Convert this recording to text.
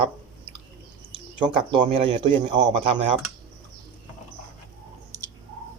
ช่วงกักตัวมีอะไรอยู่ในตู้เย็นเอาออกมาทำเลยครับ